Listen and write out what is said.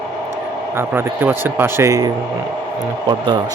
আপনারা দেখতে পাচ্ছেন পাশেই পদ্মা।